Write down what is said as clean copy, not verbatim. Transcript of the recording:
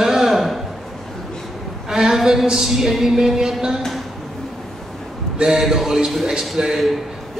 I haven't seen any man yet now. Then the Holy Spirit explained.